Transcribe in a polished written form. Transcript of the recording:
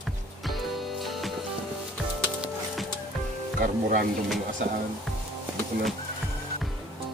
Carborundum mga asaan. Hindi ko na.